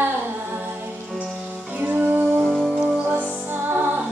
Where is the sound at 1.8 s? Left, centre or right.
Right.